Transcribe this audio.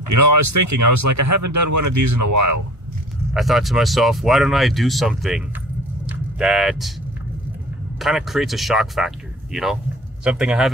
You know, I was thinking, I was like, I haven't done one of these in a while. I thought to myself, why don't I do something that kind of creates a shock factor, you know? Something I haven't